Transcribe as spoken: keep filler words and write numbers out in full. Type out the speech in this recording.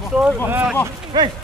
Hey.